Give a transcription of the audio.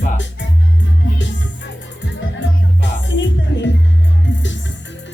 Pa. Isa pa. Si Nathan eh.